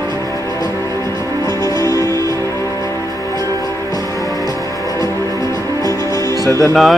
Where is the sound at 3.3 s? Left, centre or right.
Right.